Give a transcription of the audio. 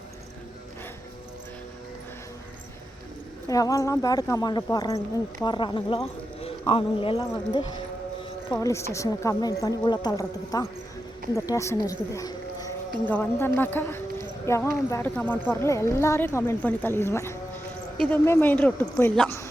எவன்லாம் pad command போடுறானுங்களோ அவனுங்களெல்லாம் வந்து police ஸ்டேஷனில் complaint பண்ணி உள்ளே தள்ளுறதுக்கு தான் இந்த ஸ்டேஷன் இருக்குது. இங்கே வந்தேன்னாக்கா எவன் பேடு கமாண்ட் போடுறாங்களோ எல்லாரையும் கம்ப்ளைண்ட் பண்ணி தள்ளிடுவேன். இதுவுமே மெயின் ரோட்டுக்கு போயிடலாம்.